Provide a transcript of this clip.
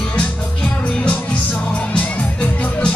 A karaoke song. Pick up the